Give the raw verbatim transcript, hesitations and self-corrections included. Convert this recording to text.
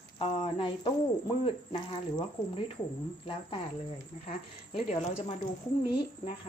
ในตู้มืดนะคะหรือว่าคลุมด้วยถุงแล้วแต่เลยนะคะแล้วเดี๋ยวเราจะมาดูพรุ่งนี้นะคะ